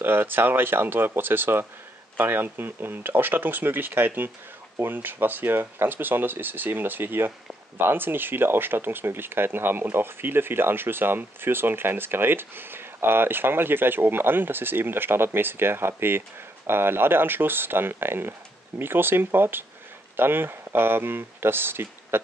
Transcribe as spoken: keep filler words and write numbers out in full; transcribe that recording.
Äh, zahlreiche andere Prozessorvarianten und Ausstattungsmöglichkeiten. Und was hier ganz besonders ist, ist eben, dass wir hier wahnsinnig viele Ausstattungsmöglichkeiten haben und auch viele, viele Anschlüsse haben für so ein kleines Gerät. Äh, ich fange mal hier gleich oben an. Das ist eben der standardmäßige H P, äh, Ladeanschluss, dann ein Micro-SIM-Port, dann, ähm, das, die